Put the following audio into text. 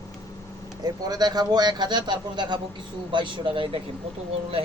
এরপরে দেখাবো 1000, তারপরে দেখাবো কিছু 2200 টাকায়। দেখেন কত বড়।